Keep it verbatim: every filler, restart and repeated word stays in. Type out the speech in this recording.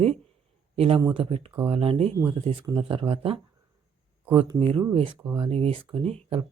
ఇలా మూత పెట్టుకోవాలండి. మూత తీసుకున్న తర్వాత కొత్తిమీర వేసుకోవాలి. వేసుకొని కలుపు.